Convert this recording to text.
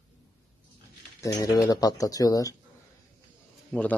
Demiri böyle patlatıyorlar. Buradan.